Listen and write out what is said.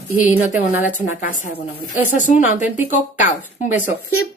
Y no tengo nada hecho en la casa. Bueno, eso es un auténtico caos. Un beso. Sí.